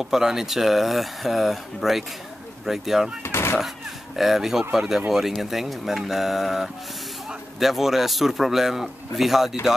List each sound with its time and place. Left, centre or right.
0.0 s a man's voice: centre
3.3 s speech: left
4.2 s a man's voice: centre